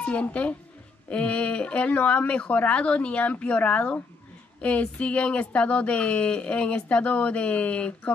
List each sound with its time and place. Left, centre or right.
0.0 s speech: centre